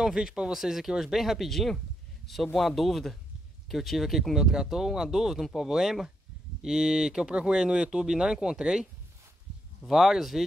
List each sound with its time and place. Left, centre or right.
0.0 s a man's voice: centre
9.8 s speech: centre